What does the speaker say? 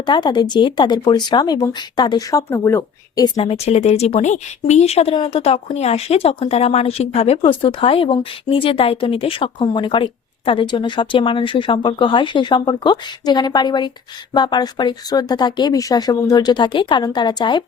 তাদের জেদ, তাদের পরিশ্রম এবং তাদের স্বপ্নগুলো। এস নামের ছেলেদের জীবনে বিয়ে সাধারণত তখনই আসে যখন তারা মানসিকভাবে প্রস্তুত হয় এবং নিজের দায়িত্ব নিতে সক্ষম মনে করে। তাদের জন্য সবচেয়ে মানানসই সম্পর্ক হয় সেই সম্পর্ক যেখানে পারিবারিক বা পারস্পরিক শ্রদ্ধা থাকে, বিশ্বাস এবং ধৈর্য থাকে, কারণ তারা চায়।